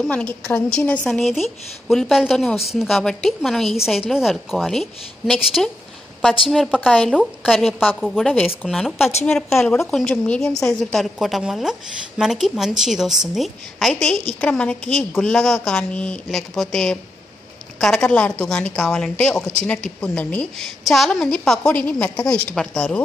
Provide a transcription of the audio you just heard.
మనకి క్రంచీనెస్ అనేది ఉల్లిపాయలతోనే వస్తుంది కాబట్టి మనం ఈ సైజులో తరుక్కోవాలి. నెక్స్ట్ పచ్చిమిరపకాయలు, కరివేపాకు కూడా వేసుకున్నాను. పచ్చిమిరపకాయలు కూడా కొంచెం మీడియం సైజు తరుక్కోవటం వల్ల మనకి మంచి ఇది వస్తుంది. అయితే ఇక్కడ మనకి గుల్లగా కానీ లేకపోతే కరకరలాడుతూ కానీ కావాలంటే ఒక చిన్న టిప్ ఉందండి. చాలామంది పకోడీని మెత్తగా ఇష్టపడతారు.